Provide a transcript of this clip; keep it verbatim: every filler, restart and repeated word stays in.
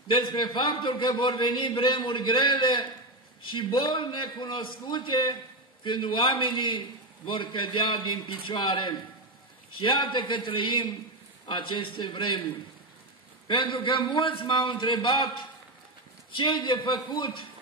Despre faptul că vor veni vremuri grele și boli necunoscute când oamenii vor cădea din picioare. Și iată că trăim aceste vremuri. Pentru că mulți m-au întrebat ce-i de făcut.